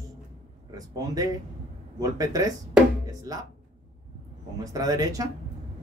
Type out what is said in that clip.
Responde golpe 3, slap con nuestra derecha.